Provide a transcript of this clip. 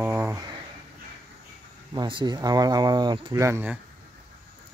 Masih awal-awal bulan ya.